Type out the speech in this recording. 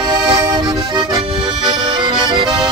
(no speech)